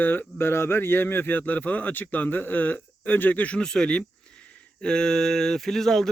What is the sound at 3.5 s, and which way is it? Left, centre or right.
Speech, centre.